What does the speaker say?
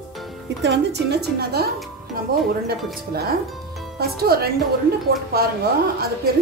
இதை வந்து சின்ன சின்னதாக நம்ம உருண்டை பிடிச்சிக்கலாம். ஃபஸ்ட்டு ஒரு 2 உருண்டை போட்டு பாருங்க. அது.